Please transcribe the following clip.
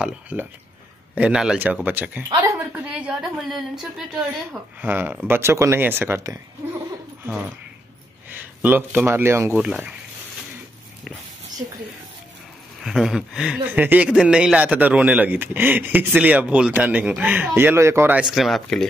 लो लो, ए ना ललचाओ को बच्चा के। अरे हमर करेजा, अरे हमर ले लेन सब टोड़े हो। हाँ, बच्चों को नहीं ऐसे करते हैं। हाँ लो, तुम्हारे लिए अंगूर लाया। शुक्रिया। एक दिन नहीं लाया था तो रोने लगी थी, इसलिए अब भूलता नहीं हूँ। ये लो एक और आइसक्रीम आपके लिए।